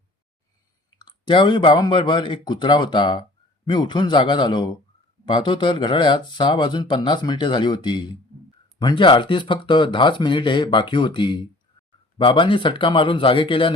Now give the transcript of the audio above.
त्यावेळी बाबांबरोबर एक कुत्रा होता. मी उठून जागा झालो. पाहतो तर घड्याळात 6 वाजून 50 मिनिटे झाली होती. म्हणजे आरतीस फक्त 10च मिनिटे बाकी होती. बाबांनी सटका मारून जागे केल्याने.